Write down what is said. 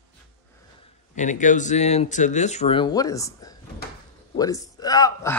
And it goes into this room. What is, oh.